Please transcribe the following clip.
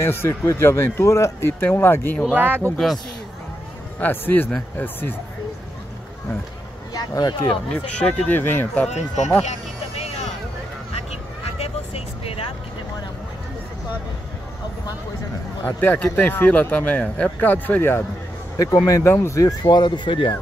Tem o circuito de aventura e tem um laguinho lá com ganso. Ah, cisne, né? É cisne. É. Olha aqui, ó, milkshake de vinho, tá afim de tomar? E aqui também, ó, aqui, até você esperar, porque demora muito, você come alguma coisa. Até aqui tem fila também, ó. É por causa do feriado. Recomendamos ir fora do feriado.